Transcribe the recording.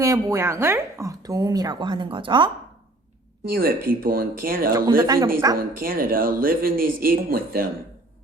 모양을 dome이라고 하는 거죠. Inuit people in Canada 조금 더 live in these 당겨볼까? In Canada live in these with them.